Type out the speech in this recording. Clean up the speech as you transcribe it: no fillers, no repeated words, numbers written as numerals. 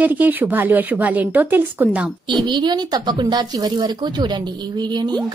జరిగే శుభాలు అశుభాలేంటో తెలుసుకుందాం. ఈ వీడియోని తప్పకుండా చివరి వరకు చూడండి. ఈ వీడియోని ఇంకా